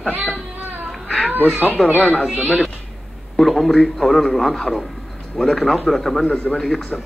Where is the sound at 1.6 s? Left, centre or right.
Left.